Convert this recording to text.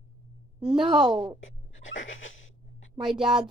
No. My dad.